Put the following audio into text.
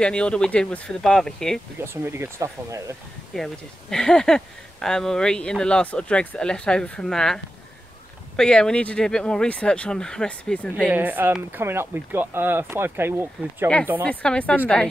The only order we did was for the barbecue. We got some really good stuff on there though. Yeah, we did. We're eating the last sort of dregs that are left over from that. But yeah, we need to do a bit more research on recipes and things. Yeah, coming up we've got a 5K walk with Joe and Donna. This coming Sunday.